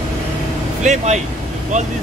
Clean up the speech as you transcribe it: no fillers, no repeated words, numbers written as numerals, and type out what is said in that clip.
Flame eye. We call this.